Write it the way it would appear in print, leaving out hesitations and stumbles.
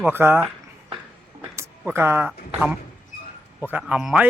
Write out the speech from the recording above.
ఒక అమ్మాయి.